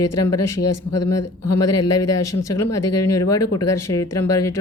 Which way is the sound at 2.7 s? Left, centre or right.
Left.